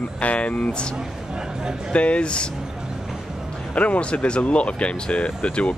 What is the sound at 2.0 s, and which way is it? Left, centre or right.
Speech, left.